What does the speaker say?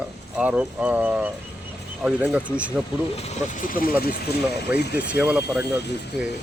ఆ విధంగా చూసినప్పుడు ప్రస్తుతం లభిస్తున్న వైద్య సేవల పరంగా చూస్తే.